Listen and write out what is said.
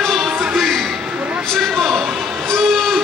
10번.